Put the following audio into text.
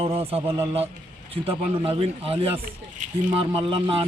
గౌరవ సభలలో చింతపండు నవీన్ ఆలియాస్ తీన్మార్ మల్లన్న.